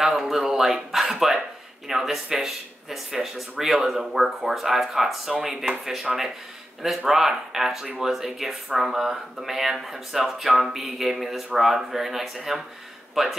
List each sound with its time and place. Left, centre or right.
0.0 s a man's voice: centre